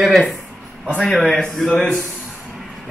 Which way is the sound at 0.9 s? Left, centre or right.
Left.